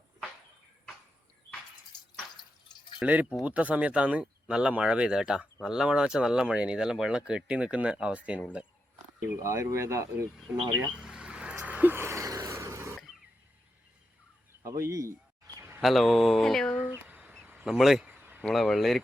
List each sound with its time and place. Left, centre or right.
3.0 s speech: centre
9.2 s speech: right
10.9 s vehicle: centre
11.6 s music: right
14.6 s speech: right
15.8 s speech: centre
16.9 s a sound: right
17.2 s a sound: centre
17.7 s speech: centre
18.1 s a sound: right
18.4 s speech: centre